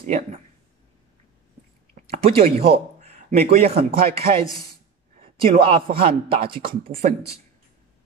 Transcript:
验了。不久以后，美国也很快开始进入阿富汗打击恐怖分子。